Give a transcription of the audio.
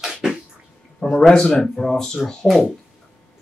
From a resident for Officer Holt.